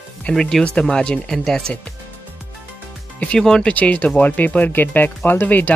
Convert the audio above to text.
and reduce the margin, and that's it. If you want to change the wallpaper, get back all the way down.